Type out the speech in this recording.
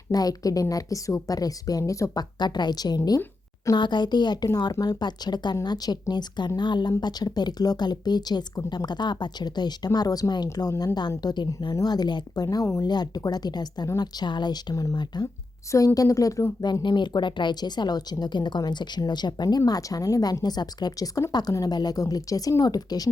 నైట్కి డిన్నర్కి super recipe అండి. సో పక్కా ట్రై చేయండి. నాకైతే ఈ అట్టు నార్మల్ పచ్చడి కన్నా, చట్నీస్ కన్నా అల్లం పచ్చడి పెరుగులో కలిపి చేసుకుంటాం కదా, ఆ పచ్చడితో ఇష్టం. ఆ రోజు మా ఇంట్లో ఉందని దాంతో తింటున్నాను. అది లేకపోయినా ఓన్లీ అట్టు కూడా తినేస్తాను. నాకు చాలా ఇష్టం అనమాట. సో ఇంకెందుకు లేటు, వెంటనే మీరు కూడా ట్రై చేసి ఎలా వచ్చిందో కింద కామెంట్ సెక్షన్లో చెప్పండి. మా ఛానల్ని వెంటనే సబ్స్క్రైబ్ చేసుకుని పక్కనున్న bell icon click చేసి నోటిఫికేషన్.